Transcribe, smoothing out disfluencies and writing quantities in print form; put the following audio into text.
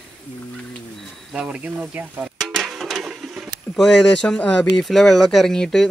ഇപ്പോൾ ഏകദേശം ബീഫിലെ വെള്ളമൊക്കെ ഇറങ്ങിയിട്ട്.